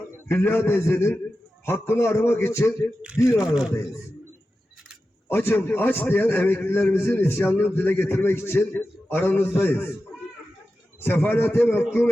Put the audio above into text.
Hülya teyzenin hakkını aramak için bir aradayız. Açım aç diyen emeklilerimizin isyanını dile getirmek için aranızdayız. Sefalete mahkum.